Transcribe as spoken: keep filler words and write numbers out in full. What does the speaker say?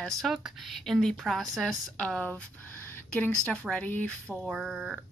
Hook in the process of getting stuff ready for